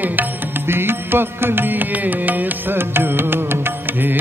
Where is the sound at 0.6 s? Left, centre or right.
Right.